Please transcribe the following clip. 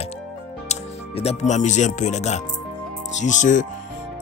C'était pour m'amuser un peu, les gars. Sur ce,